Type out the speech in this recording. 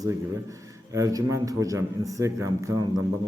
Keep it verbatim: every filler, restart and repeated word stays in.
Gibi Ercüment Hocam Instagram kanalından bana